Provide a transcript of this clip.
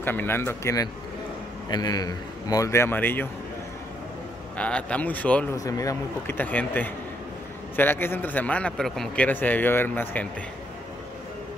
Caminando aquí en el molde amarillo. Ah, está muy solo, se mira muy poquita gente. Será que es entre semana, pero como quiera se debió ver más gente.